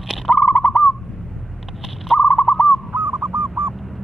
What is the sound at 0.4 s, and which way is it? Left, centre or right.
Owl, left.